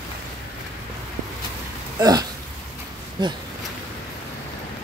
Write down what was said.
Ugh.